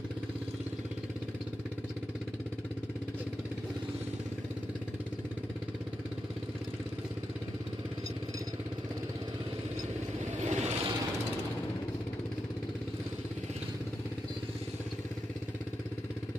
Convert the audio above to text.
(no speech)